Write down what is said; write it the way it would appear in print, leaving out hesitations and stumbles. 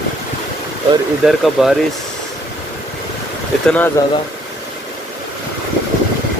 और इधर का बारिश इतना ज़्यादा।